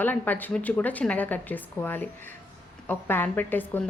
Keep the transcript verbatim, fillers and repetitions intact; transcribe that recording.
And పచ్చిమిర్చి కూడా చిన్నగా కట్ చేసుకోవాలి. ఒక ప్యాన్ పెట్టేసుకుని.